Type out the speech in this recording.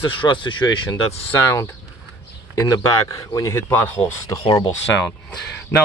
The strut situation, that sound in the back when you hit potholes, the horrible sound. Now